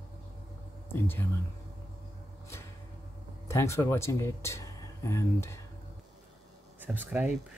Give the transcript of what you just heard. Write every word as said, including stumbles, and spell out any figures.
In German. Thanks for watching it and subscribe.